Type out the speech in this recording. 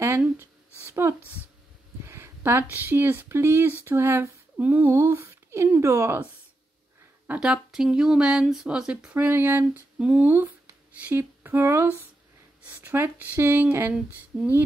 and spots. But she is pleased to have moved indoors. Adopting humans was a brilliant move. She purrs, stretching and